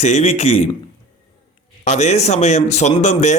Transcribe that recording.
സേവിക്കുകയും അതേസമയം സ്വന്തം.